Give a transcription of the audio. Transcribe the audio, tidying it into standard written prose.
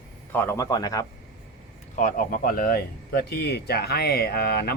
ถอดออกมาก่อนนะครับ ถอดออกมาก่อนเลย เพื่อที่จะให้น้ำ